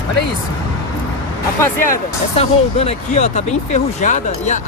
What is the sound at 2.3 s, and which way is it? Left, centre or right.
Speech, centre.